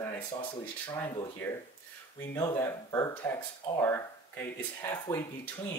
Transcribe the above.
An isosceles triangle here, we know that vertex R, okay, is halfway between.